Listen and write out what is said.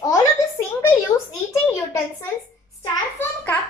All of the single-use eating utensils, styrofoam cups,